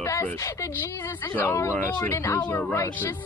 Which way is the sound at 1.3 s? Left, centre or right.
Left.